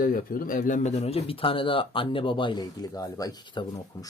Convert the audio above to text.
Yapıyordum. Evlenmeden önce bir tane daha anne baba ile ilgili galiba iki kitabını okumuştum.